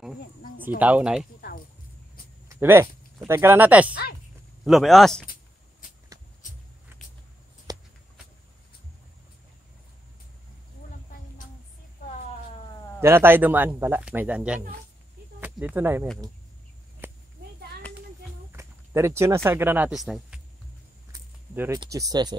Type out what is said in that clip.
Sitaw, Nay. Sitaw. Bebe, patay ka na nates. Lo, may as. Ulam tayo ng sitaw. Diyan na tayo dumaan. Pala, may daan dyan. Dito na, meron. May daanan naman dyan, oh. Diretso na sa Granates, Nay. Diretso sese.